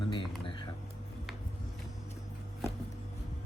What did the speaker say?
นั่นเองนะครับ